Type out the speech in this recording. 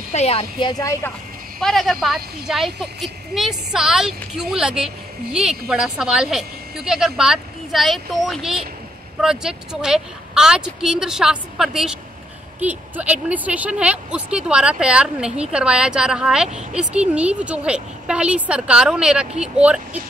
तैयार किया जाएगा। पर अगर बात की जाए तो इतने साल क्यों लगे, ये एक बड़ा सवाल है, क्योंकि अगर बात की जाए तो ये प्रोजेक्ट जो है आज केंद्र शासित प्रदेश की जो एडमिनिस्ट्रेशन है उसके द्वारा तैयार नहीं करवाया जा रहा है। इसकी नींव जो है पहली सरकारों ने रखी और।